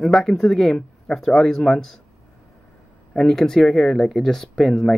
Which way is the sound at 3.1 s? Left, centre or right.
Centre.